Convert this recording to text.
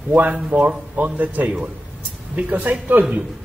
One more on the table. Because I told you,